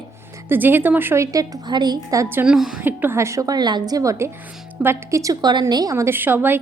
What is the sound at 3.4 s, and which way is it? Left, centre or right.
Speech, right.